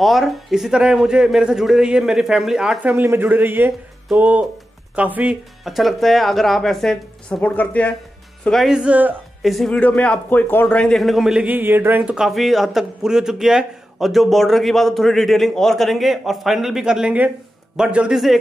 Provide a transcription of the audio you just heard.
और इसी तरह मुझे मेरे से जुड़े रहिए, मेरी family art family में जुड़े रहिए, तो काफ़ी अच्छा लगता है अगर आप ऐसे सपोर्ट करते हैं। सो गाइज़, इसी वीडियो में आपको एक और ड्राइंग देखने को मिलेगी। ये ड्राइंग तो काफ़ी हद तक पूरी हो चुकी है और जो बॉर्डर की बात है थोड़ी डिटेलिंग और करेंगे और फाइनल भी कर लेंगे, बट जल्दी से।